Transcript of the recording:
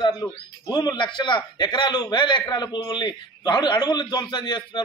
భూములు లక్షల ఎకరాలు, వేల ఎకరాల భూముల్ని అడవుల్ని ధ్వంసం చేస్తున్నారు.